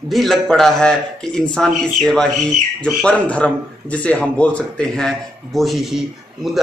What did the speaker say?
भी लग पड़ा है कि इंसान की सेवा ही जो परम धर्म जिसे हम बोल सकते हैं, वो ही।